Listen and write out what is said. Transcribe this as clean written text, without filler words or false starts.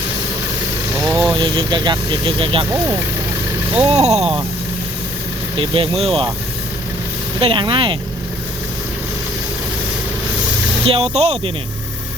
โอ้ยึกยึกยักยักยึกยึกยักยักโอ้ โอ้ ติดเบรกมือวะ มันเป็นอย่างไร เกียร์ออโต้ทีนี่